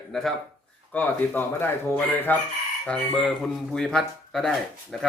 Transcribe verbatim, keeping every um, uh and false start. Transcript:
นะครับ ก็ติดต่อมาได้โทรมาเลยครับ ทางเบอร์คุณภูมิพัฒน์ก็ได้นะครับ